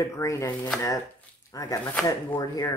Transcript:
A green onion up. I got my cutting board here.